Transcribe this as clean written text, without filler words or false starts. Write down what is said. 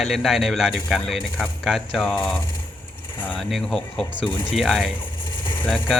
เล่นได้ในเวลาเดียวกันเลยนะครับ การ์ดจอ 1660 Ti แล้วก็